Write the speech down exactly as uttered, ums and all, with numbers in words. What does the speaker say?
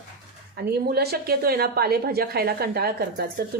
आणि मुलं शक्यतो आहे ना पालेभाज्या खायला कंटाळा करतात, तर तुम्ही.